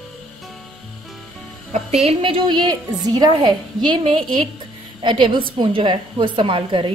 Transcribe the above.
अब तेल में जो ये ज़ीरा है ये मैं 1 टेबलस्पून जो है वो इस्तेमाल कर रही।